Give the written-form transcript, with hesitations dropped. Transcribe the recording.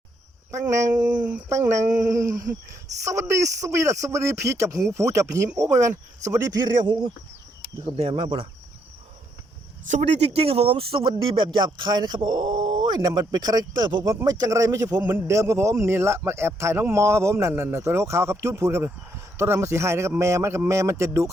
ปังนังปังนัง สวัสดีสวีดัสสวัสดีผีจับหูผูจับหิมโอ้ยแมนสวัสดีผีเรียหู อยู่กับแม่มาบ่ล่ะ สวัสดีจริงๆครับผมสวัสดีแบบหยาบคายนะครับโอ้ยนั่นมันเป็น character ผมครับไม่จังไรไม่ใช่ผมเหมือนเดิมครับผมนี่ละมันแอบถ่ายน้องมอครับผมนั่นนั่นตัวขาวๆครับจุดพูนครับตอนนั้นมันสีหายนะครับแม่มันกับแม่มันจะดุ